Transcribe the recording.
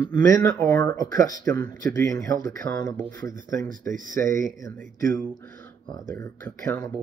Men are accustomed to being held accountable for the things they say and they do. They're accountable.